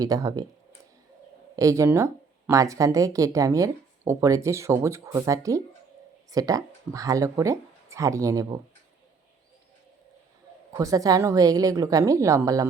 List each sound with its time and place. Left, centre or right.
0.0 s speech: centre
1.5 s speech: centre
10.7 s speech: centre